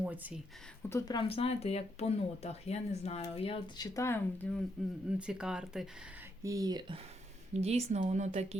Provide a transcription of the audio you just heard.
Емоцій. Ну, тут прям, знаєте, як по нотах, я не знаю. Я от читаю ці карти, і дійсно воно так і.